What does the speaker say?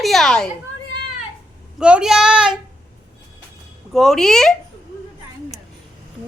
আয় গৌরী, আয় গৌরী।